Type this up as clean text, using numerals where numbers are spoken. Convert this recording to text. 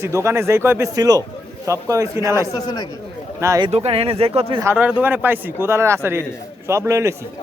দোকানে যেই কয় পিস ছিল সব কয় পিস কিনা লাগছে। না, এই দোকানে এনে যে কয় পিস হার্ডওয়্যার দোকানে পাইছি, কোদালের আচার এডি সব লয়ে লইছি।